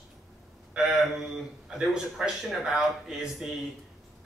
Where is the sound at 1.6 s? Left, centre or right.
Centre.